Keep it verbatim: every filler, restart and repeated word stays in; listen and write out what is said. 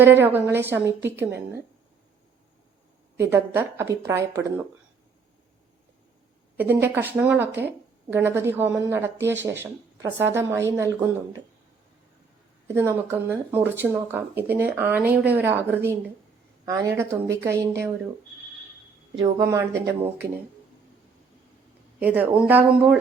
ഉദരരോഗങ്ങളെ ശമിപ്പിക്കുമെന്ന് വിദഗ്ധർ അഭിപ്രായപ്പെടുന്നു. ഇതിൻ്റെ കഷ്ണങ്ങളൊക്കെ ഗണപതി ഹോമം നടത്തിയ ശേഷം പ്രസാദമായി നൽകുന്നുണ്ട്. ഇത് നമുക്കൊന്ന് മുറിച്ചു നോക്കാം. ഇതിന് ആനയുടെ ഒരു ആകൃതിയുണ്ട്. ആനയുടെ തുമ്പിക്കൈയിൻ്റെ ഒരു രൂപമാണ് ഇതിൻ്റെ മൂക്കിന്. ഇത് ഉണ്ടാകുമ്പോൾ.